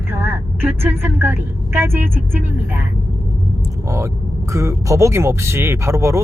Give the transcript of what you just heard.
앞 교촌 삼거리까지 직진입니다. 그 버벅임 없이 바로바로.